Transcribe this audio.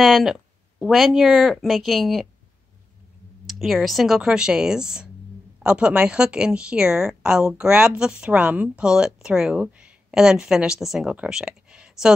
Then when you're making your single crochets, I'll put my hook in here, I will grab the thrum, pull it through, and then finish the single crochet. So